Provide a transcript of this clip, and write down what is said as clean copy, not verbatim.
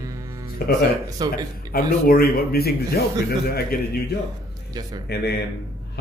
So I'm not worried about missing the job because I get a new job. Yes, sir. And then.